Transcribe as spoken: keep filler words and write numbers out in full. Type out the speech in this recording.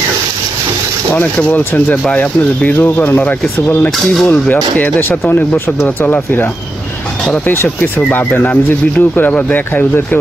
অনেকে বলছেন যে ভাই আপনি যে ভিডিও করেন ওরা কিছু বলে না, কি বলবে, আজকে এদের সাথে অনেক বছর ধরে চলাফেরা, ওরা তো এইসব কিছু ভাবে না। আমি যে ভিডিও করে আবার দেখাই ওদেরকে।